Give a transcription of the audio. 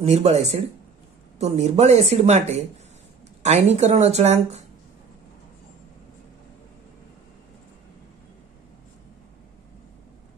નિર્બળ acid. તો નિર્બળ acid માટે આયનીકરણ અચળાંક